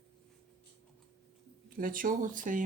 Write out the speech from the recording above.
Для чого це їм?